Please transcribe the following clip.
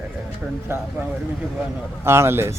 ഫ്രണ്ട്സാണ്. അപ്പം ഒരുമിച്ച് പോകാന്ന് പറയും. ആണല്ലേ?